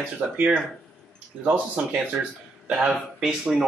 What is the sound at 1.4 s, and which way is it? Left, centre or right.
Speech, right.